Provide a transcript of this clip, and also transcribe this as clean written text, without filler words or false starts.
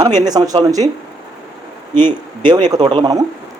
మనం ఎన్ని సంవత్సరాల నుంచి ఈ దేవుని యొక్క తోటలో మనము